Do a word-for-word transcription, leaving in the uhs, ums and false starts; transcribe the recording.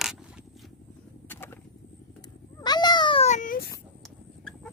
Balloons.